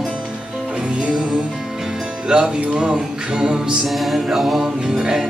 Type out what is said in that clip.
You love your own curves and all your.